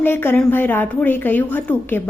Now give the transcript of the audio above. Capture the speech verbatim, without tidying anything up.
કરણભાઈ રાઠોડે કહ્યું હતું કે.